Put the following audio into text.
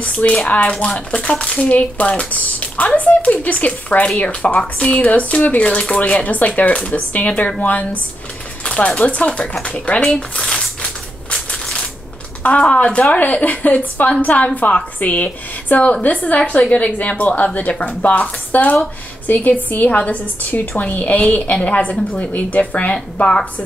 Obviously, I want the cupcake, but honestly, if we just get Freddy or Foxy, those two would be really cool to get, just like the standard ones. But let's hope for Cupcake. Ready? Ah, darn it. It's Funtime Foxy. So this is actually a good example of the different box though. So you can see how this is 228 and it has a completely different box.